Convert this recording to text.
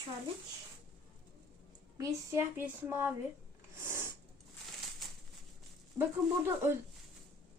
Verdik. Bir siyah, birisi mavi. Bakın burada.